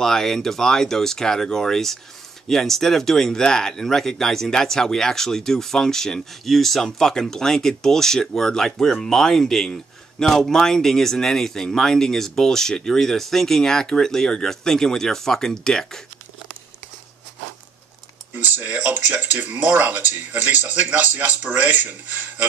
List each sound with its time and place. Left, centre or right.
0.0 s speech: centre
18.3 s speech: right